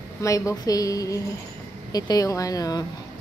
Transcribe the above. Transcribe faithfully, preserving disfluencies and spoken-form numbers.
May buffet. Ito yung ano.